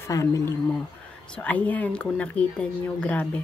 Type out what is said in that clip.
Family mo. So, ayan, kung nakita nyo, grabe.